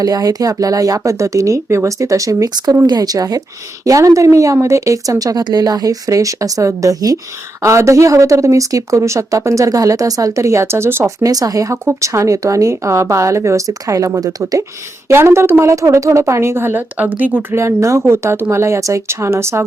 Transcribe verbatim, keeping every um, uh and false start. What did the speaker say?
आहेत हे आपल्याला या पद्धतीने व्यवस्थित असे मिक्स करून घ्यायचे आहेत. यानंतर मी यामध्ये एक चमचा घातलेला आहे फ्रेश असं दही. दही हवं तर तुम्ही स्किप करू शकता, पण जर घालत असाल तर याचा जो सॉफ्टनेस आहे हा खूप छान येतो आणि बाळाला व्यवस्थित खायला मदत होते. यानंतर तुम्हाला थोडं थोडं पाणी घालत अगदी गुठळ्या न होता तुम्हाला याचा एक छान असा.